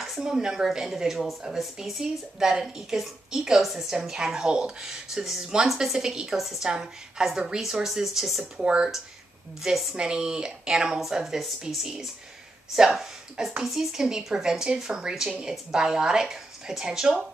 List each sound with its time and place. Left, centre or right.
0.2 s speech: centre
6.7 s speech: centre
8.5 s speech: centre
9.6 s speech: centre